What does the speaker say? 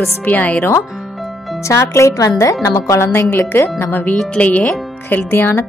Crispy ஆயிரும். Chocolate வந்து நம்ம குழந்தைங்களுக்கு நம்ம வீட்டிலையே ஹெல்த்தியான